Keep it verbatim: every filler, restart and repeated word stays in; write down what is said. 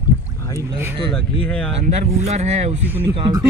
भाई भूख तो लगी है यार। अंदर गूलर है, उसी को निकालते।